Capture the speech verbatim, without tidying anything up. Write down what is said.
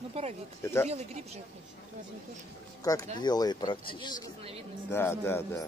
Ну, боровик. Это белый гриб же. Как белые практически. Да, да, да.